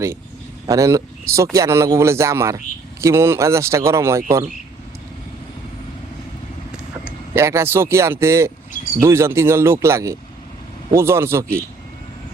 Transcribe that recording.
মানে চকি আনা লাগবো বলে যে আমার কেমন মেজাজটা গরম হয় কোন। একটা চকি আনতে দুইজন তিনজন লোক লাগে, ওজন চকি।